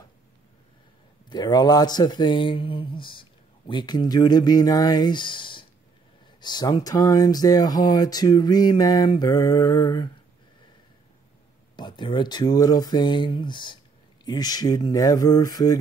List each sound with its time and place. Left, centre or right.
1.3 s speech: centre
11.7 s speech: centre